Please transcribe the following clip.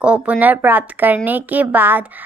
को पुनर्प्राप्त करने के बाद।